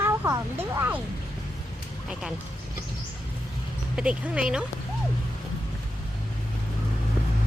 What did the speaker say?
ข้าวหอมด้วย ไปกัน ไปติดข้างในเนาะ